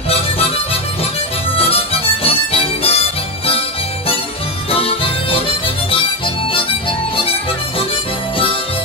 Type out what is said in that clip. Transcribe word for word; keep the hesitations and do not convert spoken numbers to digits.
(no speech)